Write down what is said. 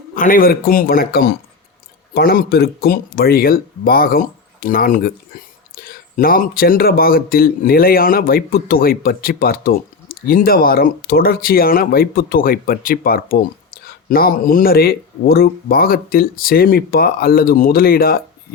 அனைவருக்கும் வணக்கம். பணம் பெருக்கும் வழிகள் பாகம் 4. நாம் சென்ற பாகத்தில் நிலையான வைப்புத்தொகை பற்றி பார்த்தோம். இந்த வாரம் தொடர்ச்சியான வைப்புத்தொகை பற்றி பார்ப்போம். நாம் முன்னரே ஒரு பாகத்தில் சேமிப்பா அல்லது முதலீடா?